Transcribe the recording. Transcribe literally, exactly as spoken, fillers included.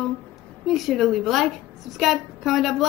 Make sure to leave a like, subscribe, comment down below.